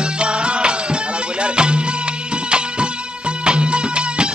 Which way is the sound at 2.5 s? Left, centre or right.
Right.